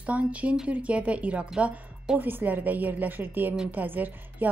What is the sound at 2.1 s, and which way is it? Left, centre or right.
A woman's voice, right.